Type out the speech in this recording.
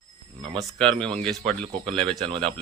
नमस्कार, मी मंगेश पाटील, कोकण लॅब या चॅनलमध्ये आपले.